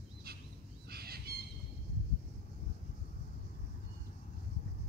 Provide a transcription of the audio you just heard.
(no speech)